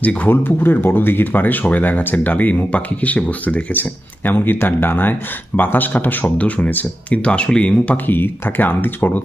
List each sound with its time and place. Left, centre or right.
0.0 s speech: centre